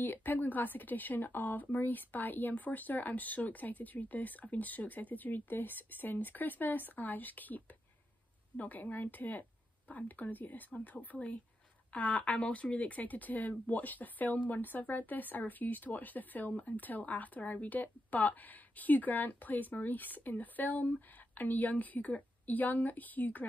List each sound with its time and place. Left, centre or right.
0.0 s a woman's voice: left